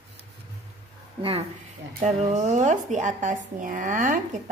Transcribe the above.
Nah, terus di atasnya kita